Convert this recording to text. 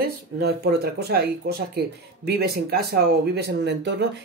No es por otra cosa, hay cosas que vives en casa o vives en un entorno.